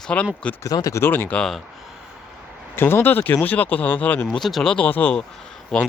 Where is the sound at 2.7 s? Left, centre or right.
Left.